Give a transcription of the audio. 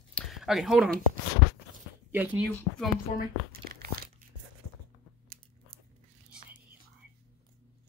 Okay, hold on. Yeah, can you film for me?